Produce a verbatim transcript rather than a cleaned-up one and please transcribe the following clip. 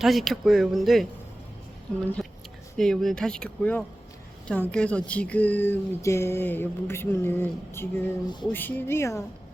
다시 켰고요, 여러분들. 잠깐만요. 네, 여러분들 다시 켰고요. 자, 그래서 지금 이제 여러분 보시면은 지금 오시리아.